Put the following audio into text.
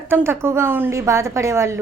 రక్తం తక్కువగా ఉండి బాధపడే వాళ్ళు.